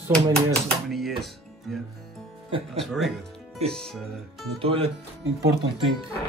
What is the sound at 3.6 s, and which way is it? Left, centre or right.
Speech, right.